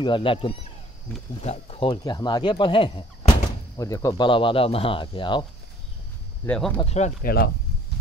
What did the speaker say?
और तुम खोल के हम आगे बढ़े हैं और देखो बड़ा वाला वहाँ आ गया। आओ ले हो मथुरा पेड़ा।